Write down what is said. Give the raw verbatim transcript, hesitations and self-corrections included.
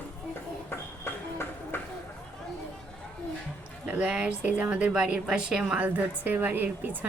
Guys, এই যে আমাদের বাড়ির পাশে মাছ ধরছে, বাড়ির পিছনে।